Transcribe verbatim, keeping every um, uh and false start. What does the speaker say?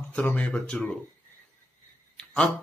മാത്രമേ പറ്റുള്ളൂ.